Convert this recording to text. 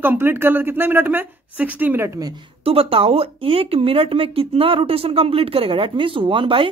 Complete कर ले कितने मिनट में, 60 मिनट में। तो बताओ एक मिनट में कितना रोटेशन कंप्लीट करेगा, that means 1 by.